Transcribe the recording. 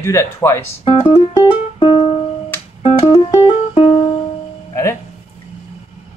Do that twice. Got it?